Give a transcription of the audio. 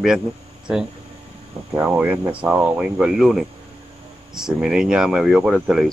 Viernes. Sí. Nos quedamos viernes, sábado, domingo, el lunes. Si mi niña me vio por el televisor.